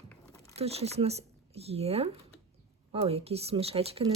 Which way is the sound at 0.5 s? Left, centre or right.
Centre.